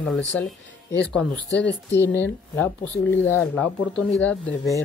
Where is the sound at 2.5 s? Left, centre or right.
Centre.